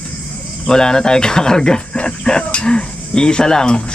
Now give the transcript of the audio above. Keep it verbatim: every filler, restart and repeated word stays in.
Wala na tayo kakarga. Iisa lang.